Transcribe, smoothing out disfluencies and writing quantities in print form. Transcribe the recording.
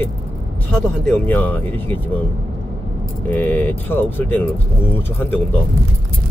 차도 한 대 없냐 이러시겠지만, 예, 차가 없을 때는 없. 오, 저 한 대 온다.